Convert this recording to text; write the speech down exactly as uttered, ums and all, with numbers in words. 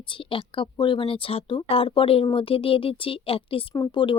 এক কাপ পরিমাণে ছাতু। তারপর এর মধ্যে দিয়ে দিচ্ছি এক স্পুন পরিমাণ।